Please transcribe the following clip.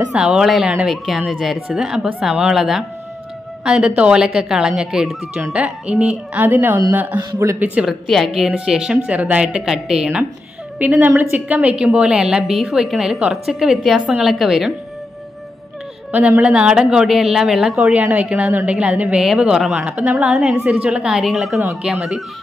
സവോളയിലാണ് വെക്കാമെന്ന് വിചാരിച്ചത്. അപ്പോൾ സവോള അതിന്റെ തോലൊക്കെ കളഞ്ഞൊക്കെ എടുത്തിട്ടുണ്ട്. ഇനി അതിനെ ഒന്ന് കുളിപ്പിച്ച് വൃത്തിയാക്കിയതിന് ശേഷം ചെറുതായിട്ട് കട്ട് ചെയ്യണം. പിന്നെ നമ്മൾ ചിക്കൻ വെക്കും പോലെയല്ല ബീഫ് വെക്കണതിൽ കുറച്ചൊക്കെ വ്യത്യാസങ്ങളൊക്കെ വരും. അപ്പോൾ നമ്മൾ നാടൻ കോഴിയല്ല വെള്ളക്കോഴിയാണ് വെക്കണമെന്നുണ്ടെങ്കിൽ അതിന് വേവ് കുറവാണ്. അപ്പോൾ നമ്മൾ അതിനനുസരിച്ചുള്ള കാര്യങ്ങളൊക്കെ നോക്കിയാൽ മതി.